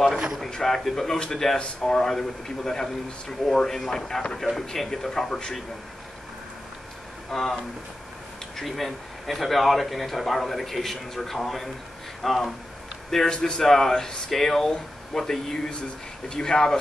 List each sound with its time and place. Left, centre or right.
0.5 s speech: centre
7.2 s a man's voice: centre
13.3 s a man's voice: centre